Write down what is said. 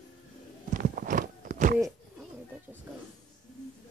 Wait, where'd that just go?